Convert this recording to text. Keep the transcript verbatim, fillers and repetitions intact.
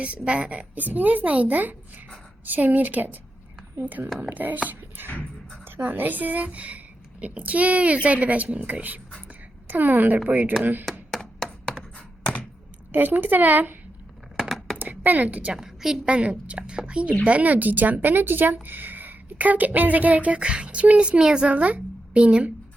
Ben, isminiz neydi? Şey, Mirket. Tamamdır. Tamamdır. Sizin iki yüz elli beş bin kuruş. Tamamdır, buyurun. Görüşmek üzere. Ben ödeyeceğim. Hayır, ben ödeyeceğim. Hayır, ben ödeyeceğim. Ben ödeyeceğim. Kavga etmenize gerek yok. Kimin ismi yazılı? Benim.